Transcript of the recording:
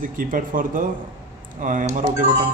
The keypad for the MROK button.